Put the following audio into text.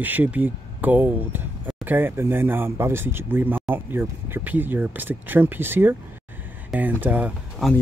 should be gold. Okay, and then obviously remount your plastic trim piece here, and on the